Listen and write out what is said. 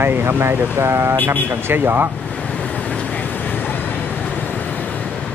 Hôm nay được 5 cần xé vỏ.